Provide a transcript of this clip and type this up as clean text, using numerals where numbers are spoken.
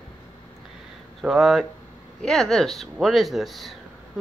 So, yeah, this. What is this?